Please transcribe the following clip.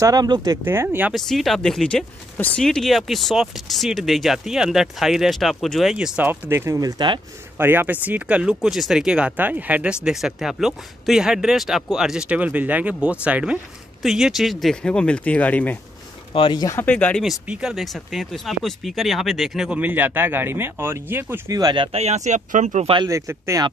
सारा हम लोग देखते हैं। यहाँ पे सीट आप देख लीजिए, तो सीट ये आपकी सॉफ्ट सीट दी जाती है, अंदर थाई रेस्ट आपको जो है ये सॉफ्ट देखने को मिलता है। और यहाँ पे सीट का लुक कुछ इस तरीके का आता है। हेडरेस्ट देख सकते हैं आप लोग, तो ये हेडरेस्ट आपको एडजस्टेबल मिल जाएंगे बोथ साइड में। तो ये चीज़ देखने को मिलती है गाड़ी में। और यहाँ पे गाड़ी में स्पीकर देख सकते हैं, तो इसमें आपको स्पीकर यहाँ पे देखने को मिल जाता है गाड़ी में। और ये कुछ व्यू आ जाता है। यहाँ से आप फ्रंट प्रोफाइल देख सकते हैं। यहाँ।